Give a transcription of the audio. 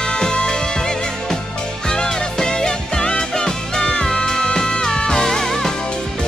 I don't wanna see you compromise.